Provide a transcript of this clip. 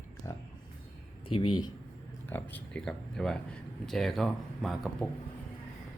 ครับ ทีวี ครับสวัสดีครับแต่ว่ากุญแจก็มากระปุก